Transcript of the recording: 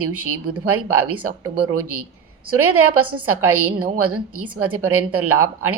दिवशी बुधवारी 22 ऑक्टोबर रोजी सूर्योदयापासून सकाळी 9 वाजून 30 वाजेपर्यंत लाभ आणि.